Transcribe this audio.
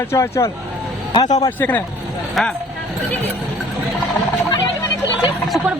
চল চল, হ্যাঁ সব আসছে এখানে। হ্যাঁ। সুপার।